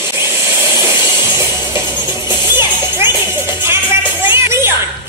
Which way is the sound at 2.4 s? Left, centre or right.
Centre.